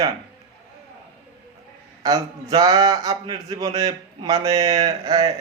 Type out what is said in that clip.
আর যা আপনার জীবনে মানে।